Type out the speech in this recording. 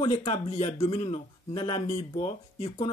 Le ka bila i ya dumuni nɔ, nala m'i bɔ i kɔnɔ.